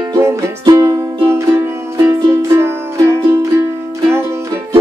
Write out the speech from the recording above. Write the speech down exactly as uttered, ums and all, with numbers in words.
When there's no one else inside, I lead a